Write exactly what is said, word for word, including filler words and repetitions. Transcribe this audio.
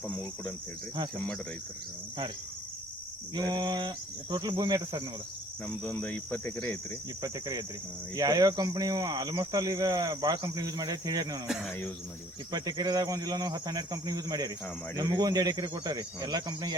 ಮೂಳ್ಕೊಡ ಅಂತ ಹೇಳ್ರಿ. ಹಾ, ಸರ್. ಸಿಮ್ಮಡ್ ರೈತರು ನಾವು. ಹಾ ರೀ. ನೀವು ಟೋಟಲ್ ಭೂಮಿ ಎಷ್ಟ್ ಸರ್ ನಿಮ್ಮದು? ನಮ್ದೊಂದು ಇಪ್ಪತ್ತು ಎಕರೆ ಐತ್ರಿ. ಇಪ್ಪತ್ತು ಎಕರೆ ಐತ್ರಿ. ಯಾವ್ಯಾವ company almost all ಈಗ ಭಾಳ ಕಂಪ್ನಿ ಯೂಸ್ ಮಾಡಿ ಅಂತ ಹೇಳ್ಯಾರ ನೀವು. ಯೂಸ್ ಮಾಡಿವ್ರಿ. ಇಪ್ಪತ್ತು ಎಕರೆದಾಗ ಒಂದಿಲ್ಲ ನಾವು ಹತ್ತು ಹನ್ನೆರಡು ಕಂಪ್ನಿ ಯೂಸ್ ಮಾಡ್ಯಾರಿ. ಹಾ, ಮಾಡಿ. ನಮಗೂ ಒಂದ್ ಎರಡು ಎಕರೆ ಕೊಟ್ಟಾರಿ. ಎಲ್ಲಾ ಕಂಪ್ನಿ.